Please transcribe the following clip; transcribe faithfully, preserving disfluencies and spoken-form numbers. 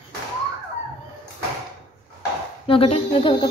നോക്കട്ടെ, നിൽക്ക് നിൽക്ക്.